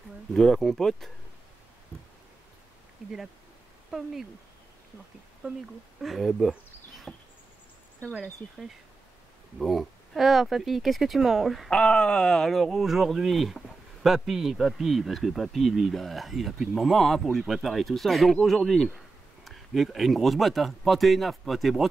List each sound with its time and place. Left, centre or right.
0.3 s speech: centre
3.0 s speech: centre
5.4 s speech: centre
6.0 s speech: centre
7.1 s a sound: centre
8.2 s speech: centre
11.7 s speech: centre